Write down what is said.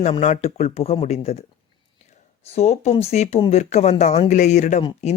நம் நாட்டுக்குள் புக முடிந்தது. சோப்பும் சீப்பும் விற்க வந்த ஆங்கிலேயரிடம்.